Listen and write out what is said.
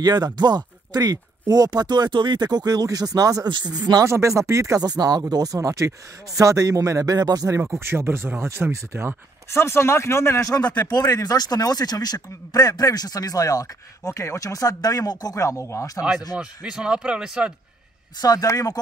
1, 2, 3. O, pa to je to, vidite koliko je Lukiša snažan bez napitka za snagu, doslovno, znači, sada imamo mene baš zanima koliko ću ja brzo raditi, šta mislite, a? Sam se odmakni od mene, ne želim da te povrijedim, zašto ne osjećam više, previše sam izgleda jak. Okej, hoćemo sad da vidimo koliko ja mogu, a šta misliš? Ajde, može, mi smo napravili sad. Sad da vidimo.